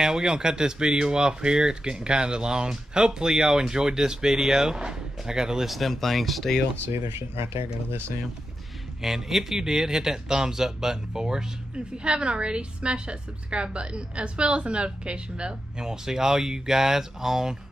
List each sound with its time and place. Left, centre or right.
0.0 s speech: centre
5.7 s speech: centre
9.0 s speech: centre; by 15.5 s right
15.8 s speech: centre